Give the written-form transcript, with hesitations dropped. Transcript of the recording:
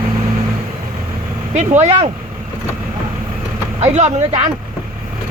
ปิดหัวยัง เอาอีกรอบหนึ่งอาจารย์